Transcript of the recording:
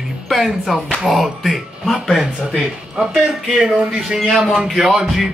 Pensa un po' te, ma pensa te, ma perché non disegniamo anche oggi?